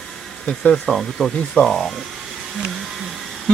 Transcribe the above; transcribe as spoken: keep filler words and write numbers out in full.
เซนเซอร์สองคือตัวที่สอง